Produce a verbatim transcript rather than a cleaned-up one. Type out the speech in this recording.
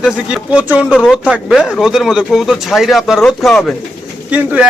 কি প্রচন্ড রোদ থাকবে, রোদের মধ্যে কবুতর ছাইরে আপনারা রোদ খাওয়াবেন, কিন্তু।